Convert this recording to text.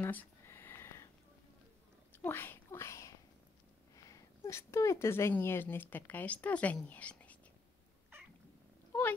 Нас. Ой, ой. Ну что это за нежность такая? Что за нежность? Ой.